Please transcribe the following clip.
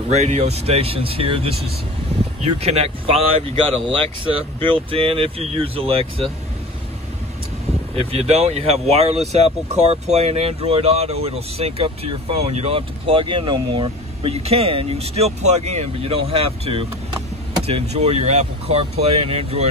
Radio stations here. This is Uconnect 5. You got Alexa built in if you use Alexa. If you don't, you have wireless Apple CarPlay and Android Auto. It'll sync up to your phone. You don't have to plug in no more, but you can. You can still plug in, but you don't have to enjoy your Apple CarPlay and Android.